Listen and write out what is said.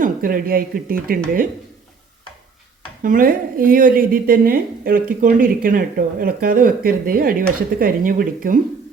നമുക്ക് റെഡിയായി കിട്ടിയിട്ടുണ്ട്. നമ്മൾ ഈ ഒരു രീതിയിൽ തന്നെ ഇളക്കിക്കൊണ്ടിരിക്കണം കേട്ടോ. ഇളക്കാതെ വെക്കരുത്, അടിവശത്ത് കരിഞ്ഞു പിടിക്കും.